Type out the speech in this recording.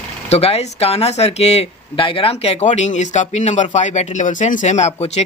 तो guys Kanha sir के diagram के अकॉर्डिंग इसका pin number 5 battery level sense है। मैं आपको चेक